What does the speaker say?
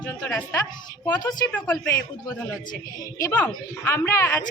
পর্যন্ত রাস্তা পথশ্রী প্রকল্পে উদ্বোধন হচ্ছে। এবং আমরা আজ।